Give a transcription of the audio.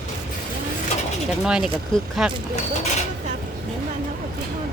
จักหน่อยนี่ก็คึกคัก